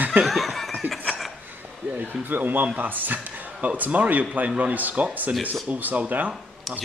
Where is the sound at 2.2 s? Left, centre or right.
Right.